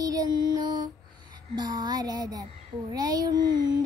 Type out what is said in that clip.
ഭാരതപ്പുഴയുണ്ട്.